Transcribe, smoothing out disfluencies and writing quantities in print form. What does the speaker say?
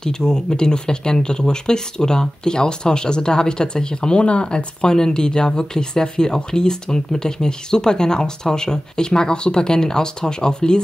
mit denen du vielleicht gerne darüber sprichst oder dich austauscht. Also da habe ich tatsächlich Ramona als Freundin, die da wirklich sehr viel auch liest und mit der ich mich super gerne austausche. Ich mag auch super gerne den Austausch auf